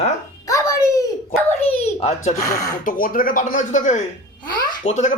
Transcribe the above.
হ্যাঁ? কাবাডি, কাবাডি। আচ্ছা, তো কোথা থেকে পাঠানো হয়েছে তোকে? হ্যাঁ? কোথা থেকে?